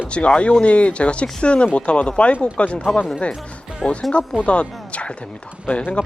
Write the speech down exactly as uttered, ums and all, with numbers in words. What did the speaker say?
지금 아이오닉 제가 식스는 못 타봐도 파이브까지는 타봤는데 어, 생각보다 잘 됩니다. 네, 생각.